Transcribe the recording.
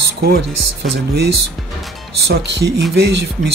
cores fazendo isso, só que em vez de